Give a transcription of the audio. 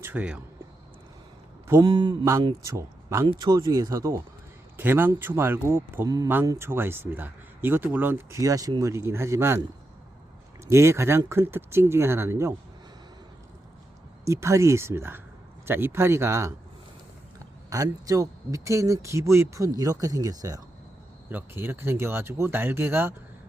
초예요. 봄망초, 망초 중에서도 개망초 말고 봄망초가 있습니다. 이것도 물론 귀화식물이긴 하지만 얘의 가장 큰 특징 중에 하나는요, 이파리에 있습니다. 자, 이파리가 안쪽 밑에 있는 기부잎은 이렇게 생겼어요. 이렇게 생겨가지고 날개가